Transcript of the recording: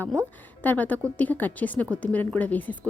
తర్వాత కొద్దిగా కట్ చేసిన కొత్తిమీరను కూడా వేసేసుకుని.